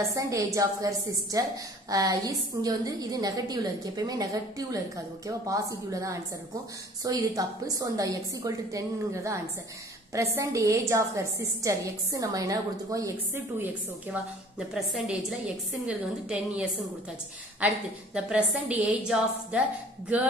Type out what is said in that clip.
Present age of her sister is, இங்க வந்து இது நெகட்டிவ்ல இருக்கு, எப்பயுமே நெகட்டிவ்ல இருக்காது, ஓகேவா? பாசிட்டிவ்ல தான் ஆன்சர் இருக்கும். ஸோ இது தப்பு. ஸோ இந்த X equal to 10ங்கிறத answer. Present age of her sister X நம்ம என்ன கொடுத்துருக்கோம்? X 2x, ஓகேவா? இந்த பிரசன்ட் ஏஜ்ல எக்ஸுங்கிறது வந்து 10 இயர்ஸ்ன்னு கொடுத்தாச்சு. அடுத்து the present age of the girl.